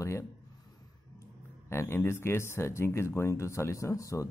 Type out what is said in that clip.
Here, and in this case zinc is going to solution, so